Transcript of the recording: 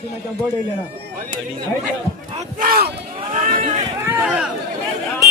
Board இல்லைனா.